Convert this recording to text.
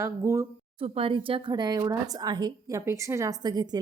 गूळ सुपारीच्या खड्या एवढाच आहे, यापेक्षा जास्त घेतलेला.